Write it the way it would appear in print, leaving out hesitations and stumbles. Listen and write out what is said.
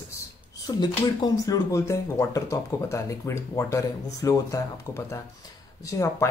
So liquid को हम fluid बोलते हैं। वाटर तो आपको पता है, लिक्विड वाटर है, वो फ्लो होता है, आपको पता है। जैसे आप